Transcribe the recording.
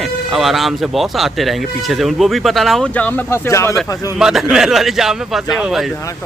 अब आराम से बॉस आते रहेंगे पीछे से, उनको भी पता ना हो जाम में फंसे हो, मदन महल वाले जाम में फंसे हो भाई।